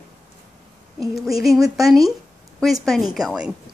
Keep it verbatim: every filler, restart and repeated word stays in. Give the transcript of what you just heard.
Are you leaving with Bunny? Where's Bunny going?